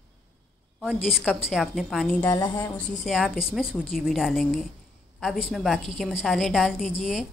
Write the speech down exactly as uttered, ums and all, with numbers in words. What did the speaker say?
और जिस कप से आपने पानी डाला है उसी से आप इसमें सूजी भी डालेंगे। अब इसमें बाकी के मसाले डाल दीजिए।